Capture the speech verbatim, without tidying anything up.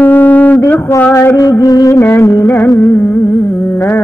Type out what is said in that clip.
بخارجين من النار.